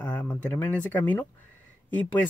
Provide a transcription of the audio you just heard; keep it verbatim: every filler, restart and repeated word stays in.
a mantenerme en ese camino. Y pues.